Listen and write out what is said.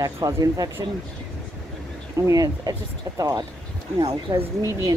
That caused the infection? I mean, it's just a thought, you know, because me being